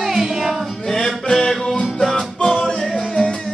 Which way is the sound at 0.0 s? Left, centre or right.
Centre.